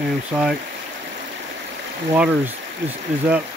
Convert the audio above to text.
Dam site. Water is up.